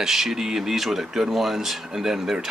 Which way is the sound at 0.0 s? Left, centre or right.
Centre.